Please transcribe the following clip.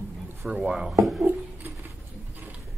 for a while.